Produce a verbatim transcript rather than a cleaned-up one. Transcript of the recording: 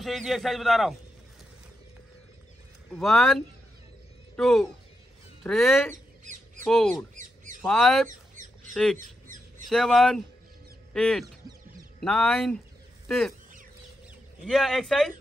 Easy exercise बता रहा हूँ। One two three four five six seven eight nine ten. ये एक्सरसाइज।